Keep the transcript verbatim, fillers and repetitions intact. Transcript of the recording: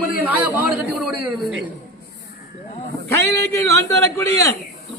நாயா பாவாடை கட்டி கொண்டு ஓடுகிறது. கைலைக்கு வந்து வரக்கூடிய.